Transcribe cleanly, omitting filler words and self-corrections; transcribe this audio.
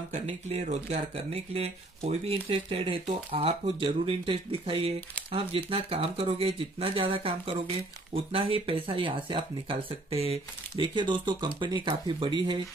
करने के लिए, रोजगार करने के लिए कोई भी इंटरेस्टेड है तो आप जरूर इंटरेस्ट दिखाइए। आप जितना काम करोगे, जितना ज्यादा काम करोगे, उतना ही पैसा यहाँ से आप निकाल सकते हैं। देखिए दोस्तों, कंपनी काफी बड़ी है।